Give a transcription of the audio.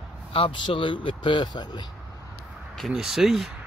Absolutely perfectly. Can you see?